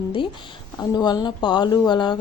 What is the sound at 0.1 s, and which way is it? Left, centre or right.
A woman's voice, centre.